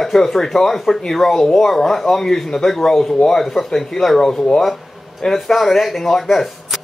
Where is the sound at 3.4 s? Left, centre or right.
Centre.